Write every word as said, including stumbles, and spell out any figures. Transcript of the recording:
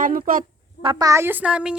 Mo po at papaayos namin.